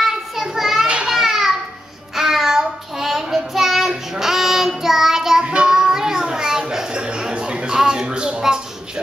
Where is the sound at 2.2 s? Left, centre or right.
Centre.